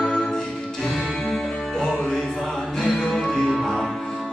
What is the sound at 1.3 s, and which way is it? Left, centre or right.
Music, centre.